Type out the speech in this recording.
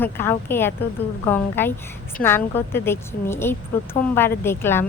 কাউকে এত দূর গঙ্গায় স্নান করতে দেখিনি, এই প্রথমবার দেখলাম।